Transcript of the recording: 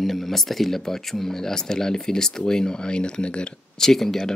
መስጠት የለባችሁም። አስተላልፌ ልስጥ ወይ ነው አይነት ነገር check እንዲያደርጉ።